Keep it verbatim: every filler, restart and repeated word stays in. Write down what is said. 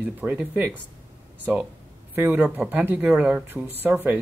Is pretty fixed. So field perpendicular to surface.